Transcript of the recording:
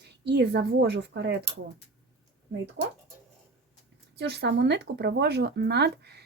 І завожу в каретку нитку. Цю ж саму нитку провожу над